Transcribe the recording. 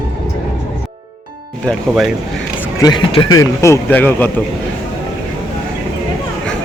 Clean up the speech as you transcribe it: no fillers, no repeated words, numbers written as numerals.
দেখো ভাই, এসকেলেটরের লোক দেখো কত।